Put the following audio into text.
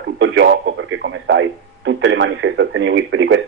Tutto gioco, perché come sai tutte le manifestazioni WISP di quest'anno.